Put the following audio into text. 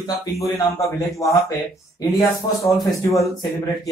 का पिंगोली नाम का विलेज, वहां पे India first owl festival celebrate किया।